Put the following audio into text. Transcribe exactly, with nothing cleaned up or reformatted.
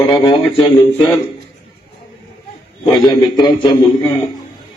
पराभवाच्या नंतर माझ्या मित्राचा मुलगा.